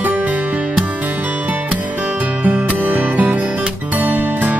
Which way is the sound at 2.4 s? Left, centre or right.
Right.